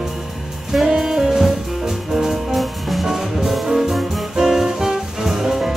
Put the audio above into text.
(no speech)